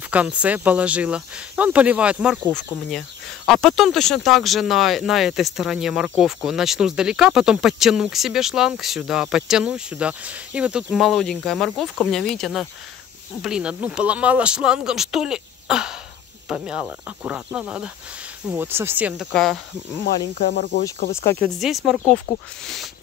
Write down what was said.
В конце положила. Он поливает морковку мне. А потом точно так же на этой стороне морковку. Начну сдалека, потом подтяну к себе шланг сюда, подтяну сюда. И вот тут молоденькая морковка у меня, видите, она, блин, одну поломала шлангом, что ли. Помяла. Аккуратно надо. Вот, совсем такая маленькая морковочка выскакивает. Здесь морковку.